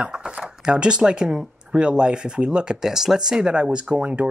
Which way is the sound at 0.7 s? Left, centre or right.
Centre.